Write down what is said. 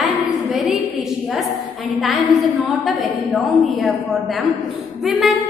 Time is very precious and time is not a very long here for them. Women.